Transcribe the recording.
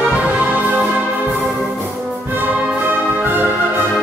(no speech)